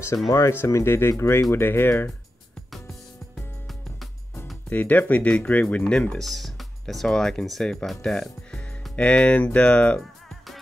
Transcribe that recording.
Some marks, I mean, they did great with the hair. They definitely did great with Nimbus. That's all I can say about that. And